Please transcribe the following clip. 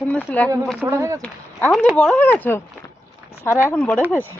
সুন্দর ছিল, এখন পছন্দ হয়ে গেছে। এখন তুই বড় হয়ে গেছো সারা, এখন বড় হয়ে গেছে।